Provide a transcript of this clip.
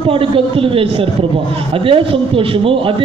పాడి గంతులు వేశారు ప్రభా. అదే సంతోషము, అదే.